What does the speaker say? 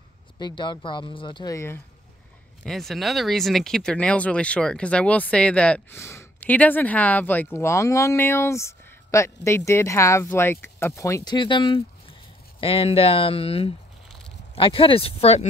It's big dog problems, I'll tell you. And it's another reason to keep their nails really short, because I will say that he doesn't have like long, long nails, but they did have like a point to them. And I cut his front